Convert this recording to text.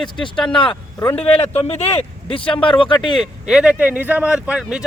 కృష్ణన్న 2009 డిసెంబర్ 1 ఏదైతే నిజామాబాద్.